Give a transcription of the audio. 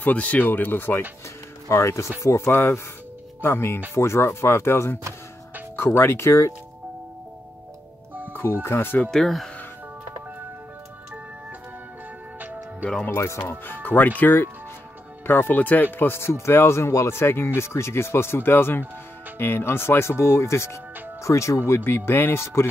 For the shield, it looks like. All right, that's a 4/5. I mean, 4 drop, 5,000. Karate Carrot. Cool concept there. Got all my lights on. Karate Carrot. Powerful attack, plus 2,000. While attacking, this creature gets plus 2,000. And unsliceable, if this creature would be banished, put it